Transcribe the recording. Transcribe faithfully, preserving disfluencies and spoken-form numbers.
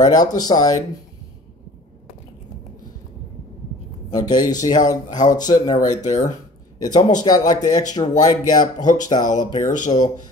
Right out the side. Okay, you see how, how it's sitting there right there. It's almost got like the extra wide gap hook style up here, so.